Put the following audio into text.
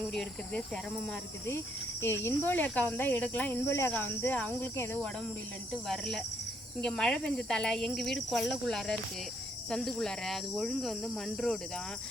Video எடுக்கிறதே சிரமமாக இருக்குது. இன்போலி அக்கா வந்தால் எடுக்கலாம். இன்போலி அக்கா வந்து அவங்களுக்கும் ஏதோ உடம்பு முடியலன்ட்டு வரல. இங்கே மழை பெஞ்சதால எங்கள் வீடு கொல்லைக்குள்ளார இருக்குது, சந்துக்குள்ளார. அது ஒழுங்கு வந்து மண் ரோடு தான்.